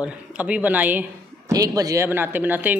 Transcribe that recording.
अभी बनाए, 1 बज गया बनाते बनाते।